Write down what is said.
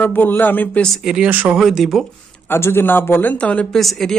বললে আমি page area সহই দিব, আর যদি না বলেন তাহলে পেজ এরিয়া।